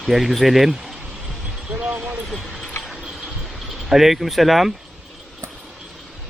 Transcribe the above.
Gel güzelim. Aleykümselam.